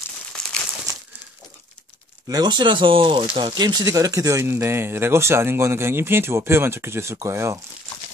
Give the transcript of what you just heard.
Legacy라서 일단 게임 CD가 이렇게 되어 있는데 legacy 아닌 거는 그냥 Infinite Warfare만 적혀져 있을 거예요.